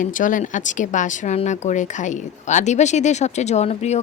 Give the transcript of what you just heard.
চলেন আজকে বাঁশ রান্না করে খাই। আদিবাসীদের সবচেয়ে জনপ্রিয়।